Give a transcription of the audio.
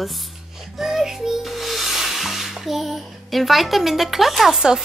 Yeah. Invite them in the clubhouse, Sophie.